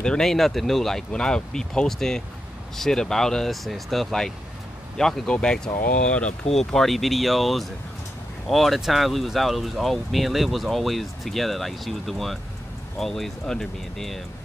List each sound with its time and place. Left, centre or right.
0.0 s speech: centre
6.6 s speech: centre